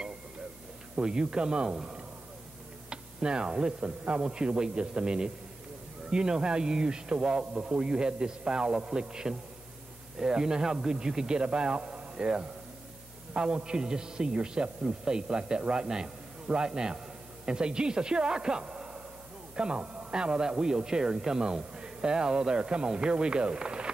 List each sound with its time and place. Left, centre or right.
0.9 s speech: right